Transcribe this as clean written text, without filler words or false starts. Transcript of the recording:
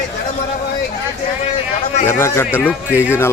ఎర్రగడ్డలు కేజీ.